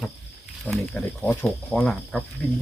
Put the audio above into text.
ตอนนี้ก็ได้ขอโชคขอลาภกับวิญ